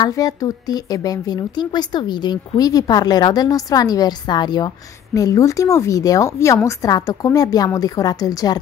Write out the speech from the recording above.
Salve a tutti e benvenuti in questo video in cui vi parlerò del nostro anniversario. Nell'ultimo video vi ho mostrato come abbiamo decorato il giardino.